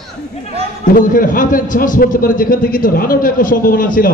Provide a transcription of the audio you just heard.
এবং এখানে half and chance বলতে পারে, যেখান থেকে কিন্তু রান আউটের একটা সম্ভাবনা ছিল।